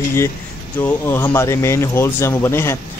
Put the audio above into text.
ये जो हमारे मेन होल्स हैं वो बने हैं।